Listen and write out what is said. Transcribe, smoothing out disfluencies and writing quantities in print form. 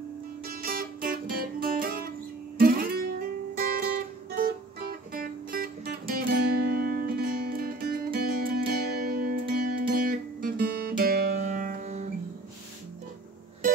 (no speech)